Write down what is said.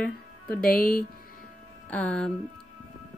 Today.